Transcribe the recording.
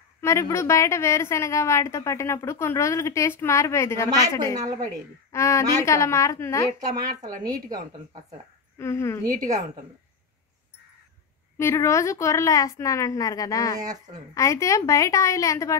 మరి ఇప్పుడు బయట వేరుశనగ వాటితో పట్టినప్పుడు కొన్ని రోజులకి టేస్ట్ మారిపోయింది కదా పచ్చడి. నల్లబడేది. దీనికి అలా మారుతుందా? ఇట్లా మారతల, నీట్గా ఉంటుంది పచ్చడి, నీట్గా ఉంటుంది. మీరు రోజు కూరలో వేస్తున్నాను అంటున్నారు కదా, అయితే బయట ఆయిల్ ఎంత?